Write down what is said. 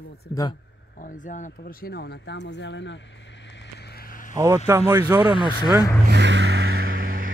Da. Ovo je zelena površina, ona tamo zelena. A ovo tamo izorano sve.